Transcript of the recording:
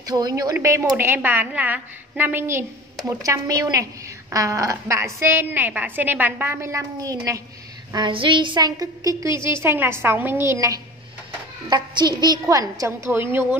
Thối nhũn B1 này em bán là 50.000 100 ml này. Bã sen này, bã sen em bán 35.000 này. Duy xanh, kích quy duy xanh là 60.000 này. Đặc trị vi khuẩn chống thối nhũn.